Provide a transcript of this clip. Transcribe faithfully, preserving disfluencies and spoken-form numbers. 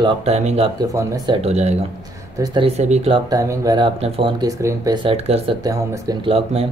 Clock timing आपके phone में set हो जाएगा। तो इस तरीके से भी क्लॉक टाइमिंग वगैरह अपने फ़ोन की स्क्रीन पे सेट कर सकते हैं home screen clock में।